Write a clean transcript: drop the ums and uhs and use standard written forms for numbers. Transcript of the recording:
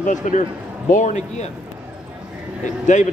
Of us that are born again. David